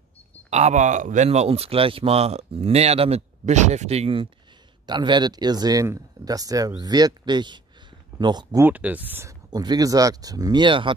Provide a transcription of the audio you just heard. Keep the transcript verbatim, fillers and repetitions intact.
Aber wenn wir uns gleich mal näher damit beschäftigen, dann werdet ihr sehen, dass der wirklich noch gut ist. Und wie gesagt, mir hat